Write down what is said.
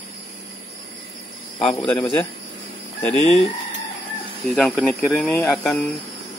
Paham kok tadi Mas ya? Jadi di dalam kenikir ini akan